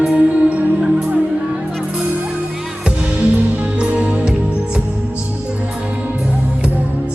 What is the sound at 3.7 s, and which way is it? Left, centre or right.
Music, right.